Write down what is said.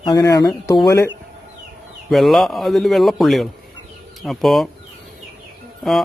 അങ്ങനെയാണ് തൂവല് വെള്ള, അതിൽ വെള്ളപ്പുള്ളികൾ. അപ്പോൾ.